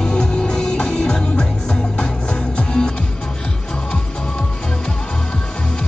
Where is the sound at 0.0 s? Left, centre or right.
Left.